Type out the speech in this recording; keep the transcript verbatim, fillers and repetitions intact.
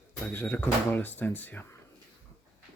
Także rekonwalescencja.